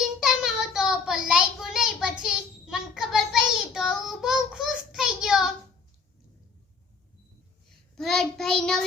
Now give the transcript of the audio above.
ચિંતામાં હતો, પણ લાગ્યું નહીં. પછી મને ખબર પડી તો હું બહુ ખુશ થઈ ગયો. ભરતભાઈ નવી.